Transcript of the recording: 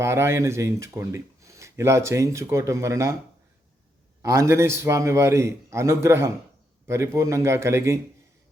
పారాయణ చేయించుకోండి. ఇలా చేయించుకోవటం వలన ఆంజనేయ స్వామి వారి అనుగ్రహం పరిపూర్ణంగా కలిగి.